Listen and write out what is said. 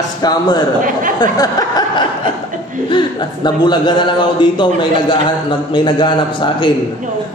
Scammer. Nabulaga na lang ako dito, may naghahanap sa akin.